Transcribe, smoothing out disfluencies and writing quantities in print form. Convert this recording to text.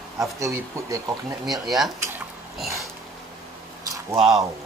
After we put the coconut milk, yeah. Wow.